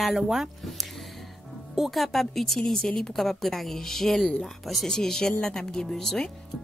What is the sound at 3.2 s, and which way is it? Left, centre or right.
A woman's voice, centre.